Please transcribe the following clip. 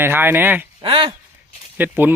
ให้ทายแหน่ ฮะ เฮ็ดปูน